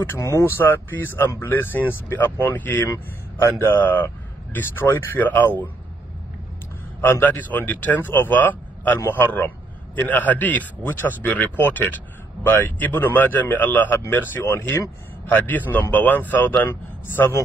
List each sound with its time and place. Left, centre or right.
0.2 s speech: left
0.6 s a man's voice: left
7.0 s speech: left
15.3 s speech: left